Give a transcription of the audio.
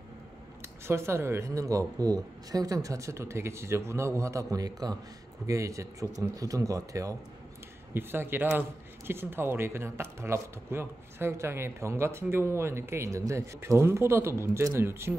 설사를 했는 것 같고, 사육장 자체도 되게 지저분하고 하다 보니까 그게 이제 조금 굳은 것 같아요. ip사귀랑 키친타월이 그냥 딱 달라붙었고요. 사육장에 변 같은 경우에는 꽤 있는데 변보다도 문제는 이 친구.